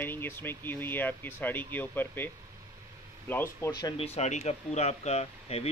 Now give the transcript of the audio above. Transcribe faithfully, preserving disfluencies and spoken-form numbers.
Lining इसमें की हुई है आपकी साड़ी के ऊपर पे। ब्लाउज पोर्शन भी साड़ी का पूरा आपका हैवी।